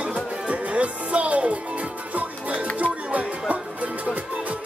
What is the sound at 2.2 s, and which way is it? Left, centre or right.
Music, right.